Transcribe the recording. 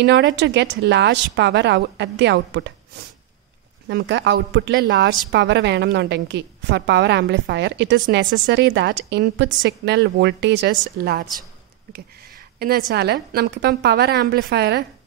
In order to get large power at the output, നമുക്ക് ഔട്ട്പുട്ടിൽ large power വേണമെന്നുണ്ടെങ്കിൽ for power amplifier it is necessary that input signal voltage is large. Okay, എന്ന് വെച്ചാൽ നമുക്കിപ്പം power amplifier